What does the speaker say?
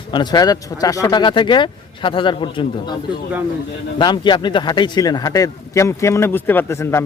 মানে 6400 টাকা থেকে 7000 পর্যন্ত। দাম কি? আপনি তো হাটেই ছিলেন, হাটে কেমনে বুঝতে পারতেছেন দাম?